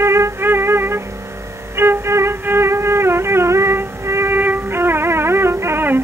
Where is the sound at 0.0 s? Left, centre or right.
Right.